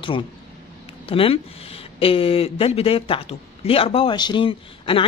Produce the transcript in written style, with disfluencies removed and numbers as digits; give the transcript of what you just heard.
الباترون. تمام. ده البداية بتاعته. ليه 24؟ أنا.